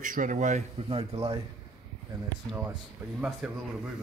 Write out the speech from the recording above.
Straight away with no delay, and that's nice. But you must have a little bit of movement.